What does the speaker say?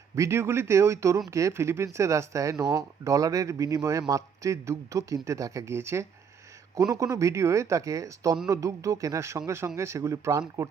ভিডিওগুলিতে ওই তরুণকে ফিলিপিন্সের রাস্তায় $9 বিনিময়ে মাতৃদুগ্ধ কিনতে দেখা গিয়েছে। কোনো কোনো ভিডিওয়ে তাকে স্তন্যদুগ্ধ কেনার সঙ্গে সঙ্গে সেগুলি প্রাণ করতে।